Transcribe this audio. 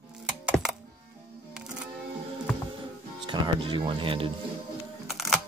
It's kind of hard to do one-handed.